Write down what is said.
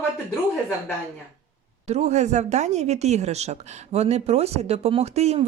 Друге завдання. Друге завдання від іграшок. Вони просять допомогти їм.